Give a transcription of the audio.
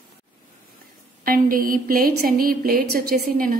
and ఈ plates అండి, ఈ ప్లేట్స్ వచ్చేసి నేను